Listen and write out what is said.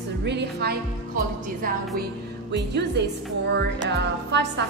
It's a really high quality design. We use this for 5-star.